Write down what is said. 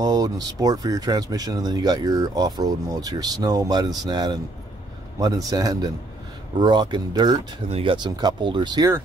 Mode and sport for your transmission, and then you got your off-road modes here: snow, mud and sand, and rock and dirt. And then you got some cup holders here.